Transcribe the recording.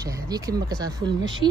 هذه كما كتعرفوا المشي.